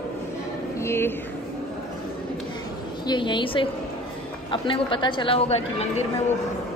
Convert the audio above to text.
ये यहीं से अपने को पता चला होगा कि मंदिर में वो।